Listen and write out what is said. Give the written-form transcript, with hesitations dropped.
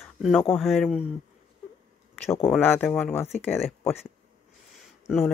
No coger un chocolate o algo así que después no le.